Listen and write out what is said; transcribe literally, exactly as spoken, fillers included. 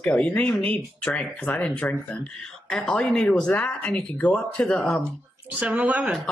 Go. You didn't even need drink because I didn't drink then. And all you needed was that, and you could go up to the um, seven eleven.